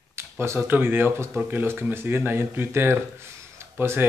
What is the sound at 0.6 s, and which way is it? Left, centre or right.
Speech, right.